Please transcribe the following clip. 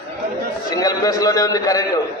Single place లోనే ఉంది current.